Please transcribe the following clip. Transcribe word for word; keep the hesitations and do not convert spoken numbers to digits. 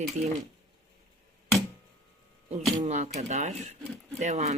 İstediğim uzunluğa kadar devam.